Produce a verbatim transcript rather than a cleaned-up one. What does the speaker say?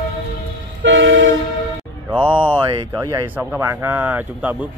Rồi, cởi giày xong các bạn ha, chúng ta bước.